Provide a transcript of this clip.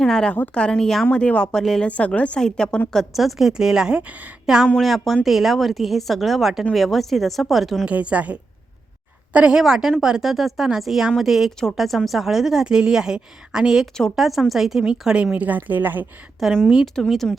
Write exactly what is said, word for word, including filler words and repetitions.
घेणार आहोत, कारण यामध्ये वापरलेलं सगळं साहित्य आपण कच्चंच घेतलेलं आहे, त्यामुळे आपण तेलावरती हे सगळं वाटण व्यवस्थित असं परतून घ्यायचं आहे. तर हे वाटण परतत असतानाच यामध्ये एक छोटा चमचा हळद घातलेली आहे आणि एक छोटा चमचा इथे मी खडे मीठ घातलेलं आहे. तर मीठ तुम्ही तुमच्या